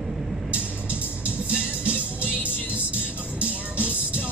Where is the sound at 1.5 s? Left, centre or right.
Right.